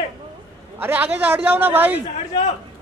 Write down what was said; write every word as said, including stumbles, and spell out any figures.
अरे आगे से हट जाओ ना भाई। हट जाओ।